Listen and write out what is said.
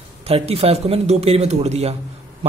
35 को मैंने दो पेयर में तोड़ दिया।